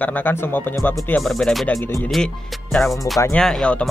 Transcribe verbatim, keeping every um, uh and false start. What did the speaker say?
Karena kan semua penyebab itu ya berbeda-beda gitu. Jadi cara membukanya ya otomatis.